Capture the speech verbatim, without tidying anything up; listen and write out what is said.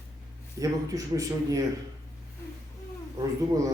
Я би хотів, щоб ми сьогодні роздумали.